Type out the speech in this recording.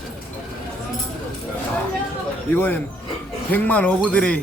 이번엔 100만 어부들의.